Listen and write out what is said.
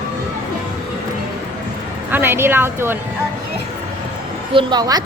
เอาไหนดีเราจูน เอานี้ จูนบอกว่า